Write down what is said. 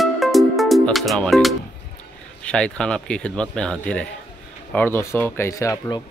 अस्सलाम वालेकुम, शाहिद खान आपकी खिदमत में हाजिर है। और दोस्तों कैसे आप लोग?